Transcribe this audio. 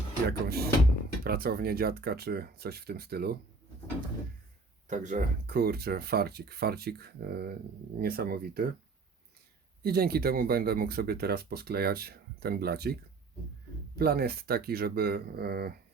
Jakąś pracownię dziadka czy coś w tym stylu. Także kurczę, farcik, farcik niesamowity. I dzięki temu będę mógł sobie teraz posklejać ten blacik. Plan jest taki, żeby